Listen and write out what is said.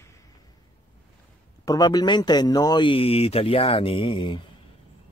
Probabilmente noi italiani.